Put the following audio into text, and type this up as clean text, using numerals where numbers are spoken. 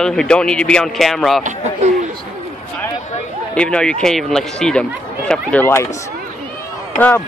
Who don't need to be on camera. Even though you can't even like see them, except for their lights. Oh.